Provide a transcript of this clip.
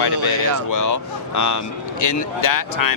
Quite a bit as well. In that time.